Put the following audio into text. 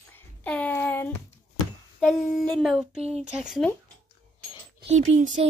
The limo been texting me. He been saying.